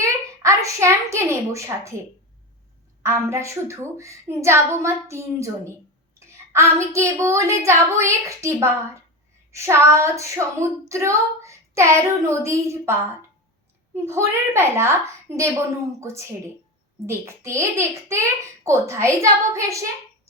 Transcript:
আর শ্যামকে নেব সাথে। আমরা শুধু যাব মা তিনজনে। আমি কেবল যাব একটি বার, সাত সমুদ্র 13 নদীর পার। ভোরের বেলা দেব নৌকো ছেড়ে, দেখতে দেখতে কোথায় যাব ভেসে।